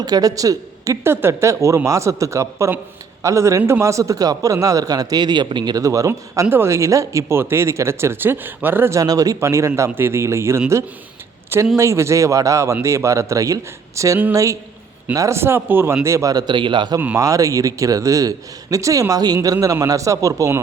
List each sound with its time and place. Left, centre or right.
0.0 s speech: right
1.0 s speech: right
5.7 s speech: right
9.0 s speech: right
16.3 s a man's voice: right
17.2 s speech: right